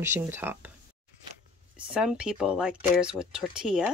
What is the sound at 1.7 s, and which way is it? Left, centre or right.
Speech, centre.